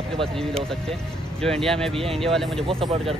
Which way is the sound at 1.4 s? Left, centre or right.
Centre.